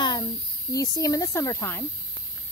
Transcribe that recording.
You see them in the summertime.